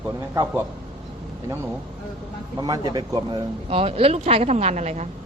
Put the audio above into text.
ขวบได้ไหม9 ขวบไอ้น้องหนู ประมาณ7-8 ขวบเอง อ๋อแล้วลูกชายเขาทำงานอะไรคะ?